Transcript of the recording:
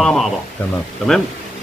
مع بعض. تمام. تمام.